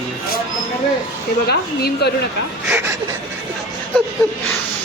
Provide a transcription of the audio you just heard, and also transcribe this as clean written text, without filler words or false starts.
हे बघा, मीम करू नका.